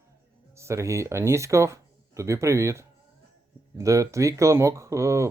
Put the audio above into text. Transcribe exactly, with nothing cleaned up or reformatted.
Сергій Аніськов, тобі привіт. Де твій килимок е,